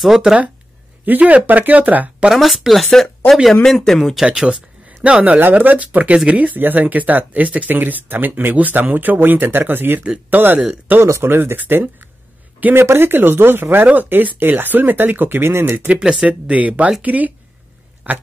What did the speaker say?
Otra. Y yo, ¿para qué otra? Para más placer, obviamente, muchachos. No, no, la verdad es porque es gris. Ya saben que este Extend gris también me gusta mucho. Voy a intentar conseguir todos los colores de Extend. Que me parece que los dos raros es el azul metálico que viene en el triple set de Valkyrie.